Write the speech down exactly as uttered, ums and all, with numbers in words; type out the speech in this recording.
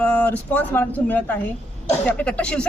Response मला तिथून मिळत आहे. जे आपले कट्टर शिवसैनिक.